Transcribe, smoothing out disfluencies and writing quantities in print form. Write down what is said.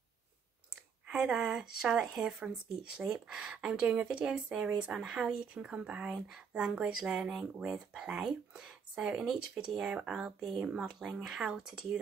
Hi there, Charlotte here from Speechleap. I'm doing a video series on how you can combine language learning with play. So in each video I'll be modelling how to do